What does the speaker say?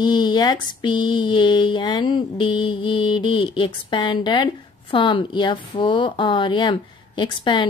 EXPANDED, expanded form, FORM, expanded.